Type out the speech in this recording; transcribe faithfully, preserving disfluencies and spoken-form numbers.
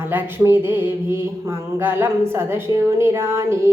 లక్ష్మీదేవి మంగళం సదాశివుని రాణి.